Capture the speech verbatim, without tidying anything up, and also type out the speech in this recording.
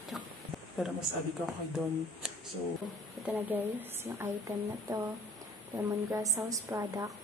Pero mas adik ako kay Donny. So, ito na guys, yung item na to. Lemongrass House product.